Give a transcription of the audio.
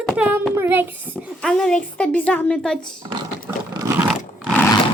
Tam Rex. Anne Rex de bir zahmet aç.